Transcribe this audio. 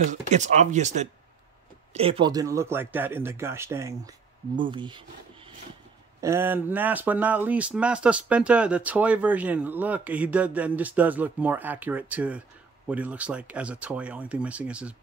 It's obvious that April didn't look like that in the gosh dang movie. And last but not least, Master Splinter, the toy version. Look, he did, and this does look more accurate to what he looks like as a toy. Only thing missing is his